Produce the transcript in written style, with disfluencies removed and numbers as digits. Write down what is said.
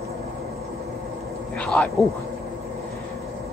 Hot. Ooh.